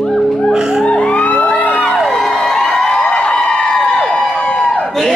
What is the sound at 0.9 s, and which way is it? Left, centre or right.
Music, left.